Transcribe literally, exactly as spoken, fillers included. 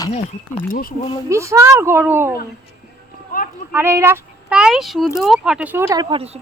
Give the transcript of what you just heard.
হ্যাঁ, সত্যি বিভৎস গরম লাগে। বিশাল গরম। আর এই রাস্তায় শুধু ফটোশুট আর ফটোশুট।